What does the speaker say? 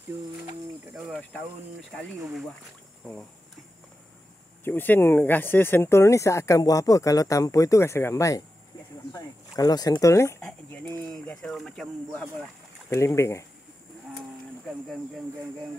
Tu tak tahu lah, setahun sekali kau berbuah. Oh. Cik Husin rasa sentul ni seakan buah apa? Kalau tampoi tu rasa rambai. Rasa rambai. Kalau sentul ni? Dia ni rasa macam buah apa lah. Belimbing eh? Bukan.